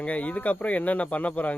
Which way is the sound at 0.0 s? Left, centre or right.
Left.